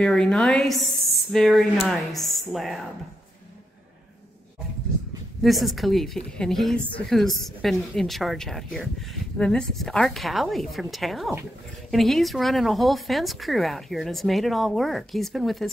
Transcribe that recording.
Very nice lab. This is Kalifi, and he's who's been in charge out here. And then this is our Callie from town, and he's running a whole fence crew out here and has made it all work. He's been with us.